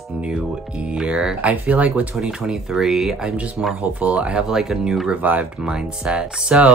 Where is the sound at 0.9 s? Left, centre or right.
Centre.